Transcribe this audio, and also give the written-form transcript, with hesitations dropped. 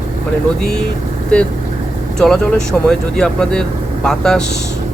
মানে নদীতে চলাচলের সময় যদি আপনাদের বাতাস